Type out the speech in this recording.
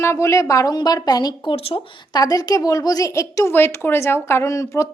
না বলে বারংবার প্যানিক করছো, তাদেরকে বলবো যে একটু ওয়েট করে যাও, কারণ।